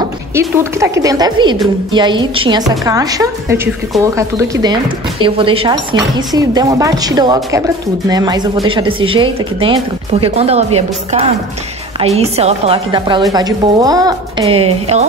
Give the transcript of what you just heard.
E tudo que tá aqui dentro é vidro. E aí tinha essa caixa, eu tive que colocar tudo aqui dentro. Eu vou deixar assim, aqui se der uma batida logo quebra tudo, né? Mas eu vou deixar desse jeito aqui dentro, porque quando ela vier buscar, aí se ela falar que dá pra levar de boa, ela